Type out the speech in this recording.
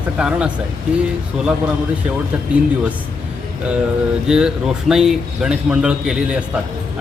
कारण असं आहे की सोलापुरामध्ये शेवटच्या 3 दिवस जे रोषणाई गणेश मंडळ केलेले असतात.